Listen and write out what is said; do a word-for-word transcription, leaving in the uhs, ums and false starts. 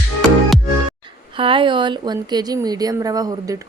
Hi all, ಒಂದು K G medium ರವೆ ಹುರಿದಿಟ್ಕೊಂಡು.